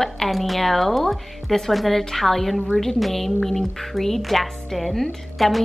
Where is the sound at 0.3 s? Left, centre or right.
Centre.